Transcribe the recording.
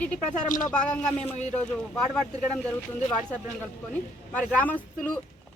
ఇంటి ప్రచారంలో భాగంగా మేము ఈరోజు వార్డు వార్డు తిరగడం జరుగుతుంది. వార్డు సభ్యులను కలుపుకొని మరి గ్రామస్తులు.